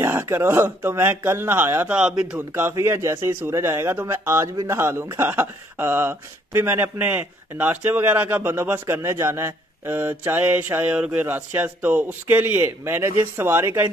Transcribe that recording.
करो। तो मैं कल नहाया था, अभी धुंध काफ़ी है, जैसे ही सूरज आएगा तो मैं आज भी नहा लूँगा। फिर मैंने अपने नाश्ते वगैरह का बंदोबस्त करने जाना है, चाय शाय और कोई रस, तो उसके लिए मैंने जिस सवारी का।